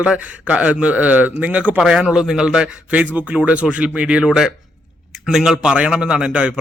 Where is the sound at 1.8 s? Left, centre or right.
Right.